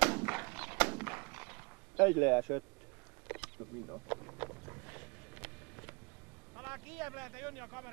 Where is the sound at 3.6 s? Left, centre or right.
Right.